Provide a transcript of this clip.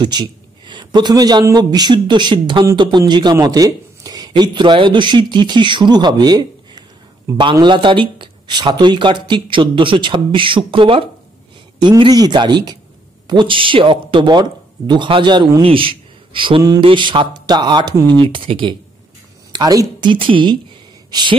সূচি। প্রথমে জানব বিশুদ্ধ সিদ্ধান্ত পঞ্জিকা মতে এই ত্রয়োদশী তিথি শুরু হবে বাংলা তারিখ 7ই কার্তিক 1426 শুক্রবার, ইংরেজি তারিখ 25শে অক্টোবর 2019 সন্ধ্যে 7টা 8 মিনিট থেকে। আর এই তিথি।